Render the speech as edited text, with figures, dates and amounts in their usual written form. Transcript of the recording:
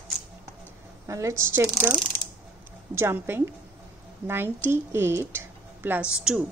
Now let's check the jumping. 98 plus 2.